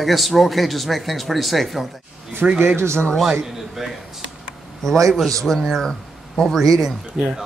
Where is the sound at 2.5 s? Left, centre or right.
Right.